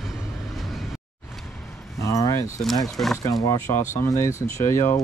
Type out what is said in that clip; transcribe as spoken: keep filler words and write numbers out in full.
All right, so next we're just gonna wash off some of these and show y'all.